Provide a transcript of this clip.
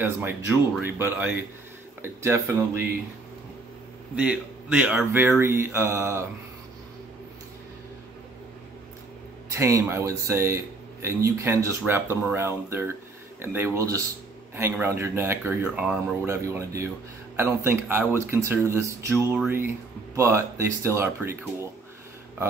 As my jewelry, but I definitely, they are very tame, I would say, and you can just wrap them around there and they will just hang around your neck or your arm or whatever you want to do. I don't think I would consider this jewelry, but they still are pretty cool.